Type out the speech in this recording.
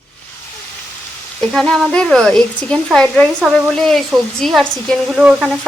এখানে আমাদের egg chicken fried rice হবে বলে সবজি আর চিকেনগুলো এখানে।